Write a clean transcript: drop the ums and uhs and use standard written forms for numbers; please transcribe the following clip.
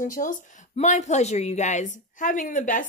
And chills. My pleasure, you guys. Having the best.